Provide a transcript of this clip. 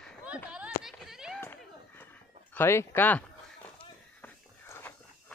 खै कहाँ?